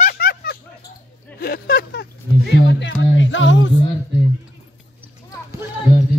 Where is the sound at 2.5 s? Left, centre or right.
Left.